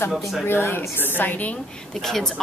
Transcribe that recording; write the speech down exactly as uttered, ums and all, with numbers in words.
Something really exciting. The kids.